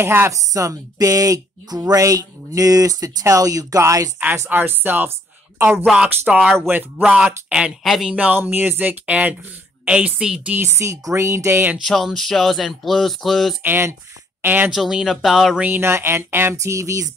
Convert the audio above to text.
Have some big, great news to tell you guys as ourselves a rock star with rock and heavy metal music and AC/DC, Green Day, and children's shows and Blue's Clues and Angelina Ballerina and MTV's.